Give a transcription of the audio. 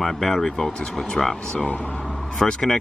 My battery voltage will drop. So first connect.